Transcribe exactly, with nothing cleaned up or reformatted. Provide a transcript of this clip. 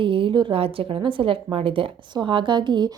ಏಳು ರಾಜ್ಯಗಳನ್ನು ಸೆಲೆಕ್ಟ್ ಮಾಡಿದೆ. ಸೊ ಹಾಗಾಗಿ.